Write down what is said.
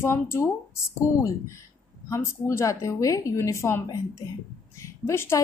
To school. हम school जाते हुए यूनिफॉर्म पहनते हैं। Which type